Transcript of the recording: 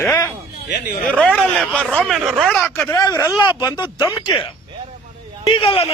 ರೋಡಲ್ಲಿ Roman road ಹಾಕಿದ್ರೆ ಇವರೆಲ್ಲ ಬಂದು ಧಮಕಿ. ಈಗಲ್ಲ.